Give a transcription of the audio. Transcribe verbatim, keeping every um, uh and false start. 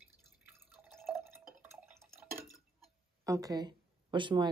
Okay. Where's my